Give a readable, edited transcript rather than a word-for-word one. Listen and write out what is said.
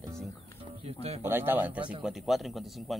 55. ¿Y usted? Por ahí estaba, entre 54 y 55 años.